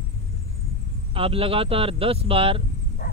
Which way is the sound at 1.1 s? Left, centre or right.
Right.